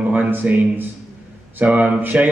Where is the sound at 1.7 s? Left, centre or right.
Right.